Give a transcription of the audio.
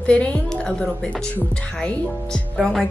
Fitting, a little bit too tight. I don't like